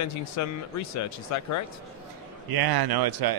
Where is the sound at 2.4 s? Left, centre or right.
Right.